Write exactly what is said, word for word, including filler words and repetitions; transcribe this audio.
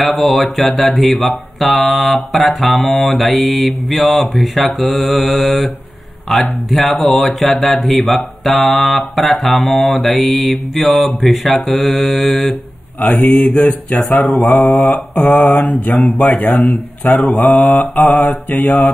अध्यवोचदधिवक्ता प्रथमो दैव्योऽभिषक्। अध्यवोचदधिवक्ता प्रथमो दैव्योऽभिषक्। अहीगश्च सर्वान् जम्बयन् सर्वाश्च।